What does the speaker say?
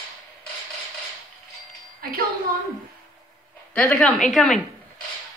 I killed one. There they come, incoming.